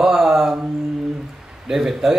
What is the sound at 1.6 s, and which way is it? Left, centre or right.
Speech, centre.